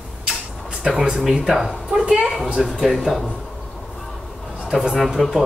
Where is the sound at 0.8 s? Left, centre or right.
Centre.